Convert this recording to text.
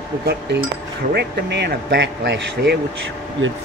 We've got the correct amount of backlash there, which you'd